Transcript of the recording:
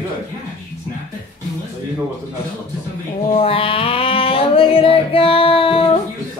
Cash. Snap it. So you know what the next one's. Wow, look at her go.